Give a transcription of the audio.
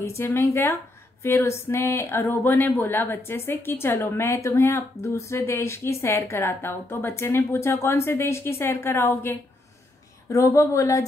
बगीचे में गया। फिर उसने, रोबो ने बोला बच्चे से कि चलो मैं तुम्हें अब दूसरे देश की सैर कराता हूँ। तो बच्चे ने पूछा कौन से देश की सैर कराओगे? रोबो बोला।